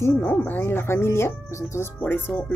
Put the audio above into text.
¿No? Va en la familia, pues entonces por eso.